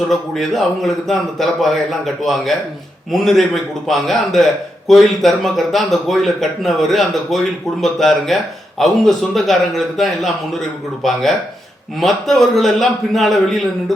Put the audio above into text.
சொல்லக்கூடியது அவங்களுக்கு தான் அந்த தலைப்பாகை எல்லாம் கட்டுவாங்க, முன்னுரிமை கொடுப்பாங்க. அந்த கோயில் தர்மகர்த்தா, அந்த கோயிலை கட்டினவர், அந்த கோயில் குடும்பத்தாருங்க, அவங்க சொந்தக்காரங்களுக்கு தான் எல்லாம் முன்னுரிமை கொடுப்பாங்க. மற்றவர்கள் எல்லாம் பின்னால் வெளியில் நின்று.